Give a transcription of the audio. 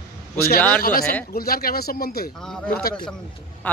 गुलजार जो है, गुलजार के अवैध संबंध थे मृतक के।